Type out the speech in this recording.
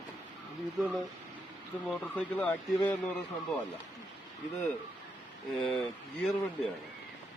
ഇത് motor cycle Activa എന്ന് പറയുന്ന സംഭവമല്ല, ഇത് ഗിയർ വണ്ടിയാണ്.